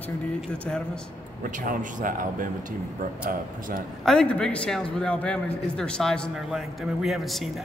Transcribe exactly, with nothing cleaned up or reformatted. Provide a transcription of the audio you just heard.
Opportunity that's ahead of us. What challenge does that Alabama team uh, present? I think the biggest challenge with Alabama is, is their size and their length. I mean, we haven't seen that.